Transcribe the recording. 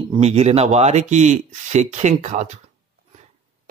మిగిలిన వారికి శక్యం కాదు.